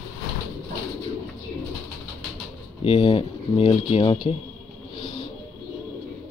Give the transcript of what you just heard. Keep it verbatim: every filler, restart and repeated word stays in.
ये है मेल की आंखें।